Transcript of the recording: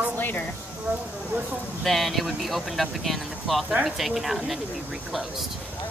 Later, then it would be opened up again and the cloth would be taken out and then it'd be reclosed.